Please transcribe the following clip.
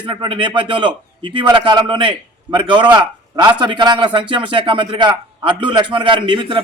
చేసినటువంటి నేపథ్యంలో ఇటీవల కాలంలోనే మరి గౌరవ రాష్ట్ర వికలాంగుల సంక్షేమ శాఖ మంత్రిగా అడ్లూరి లక్ష్మణ్ గారిని నియమించిన.